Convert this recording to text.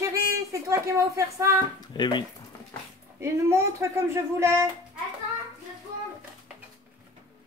Chérie, c'est toi qui m'as offert ça. Eh oui. Une montre comme je voulais. Attends, 2 secondes.